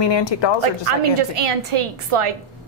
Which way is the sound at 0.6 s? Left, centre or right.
Right.